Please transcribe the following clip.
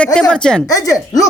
দেখতে পাচ্ছেন? এই যে।